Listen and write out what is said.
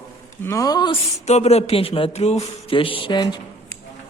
No, z dobre 5 metrów, 10.